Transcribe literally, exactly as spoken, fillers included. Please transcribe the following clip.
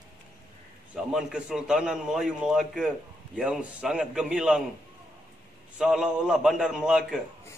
Zaman Kesultanan Melayu Melaka yang sangat gemilang, seolah-olah Bandar Melaka.